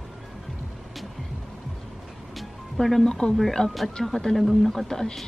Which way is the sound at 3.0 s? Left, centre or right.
Centre.